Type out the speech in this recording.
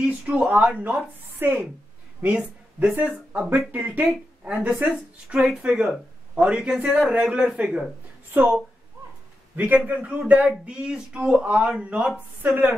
These two are not same. Means this is a bit tilted and this is straight figure, or you can say the regular figure. So we can conclude that these two are not similar.